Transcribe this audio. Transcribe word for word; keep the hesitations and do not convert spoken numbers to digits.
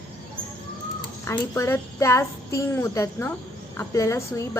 आणि परत त्याच तीन मोत्यातनं आपल्याला सुई.